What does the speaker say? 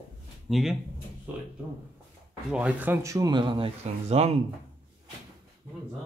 Неге? Сол айтып тұрмын. Жоқ, айтқан че, маған айтқан заң. Заң.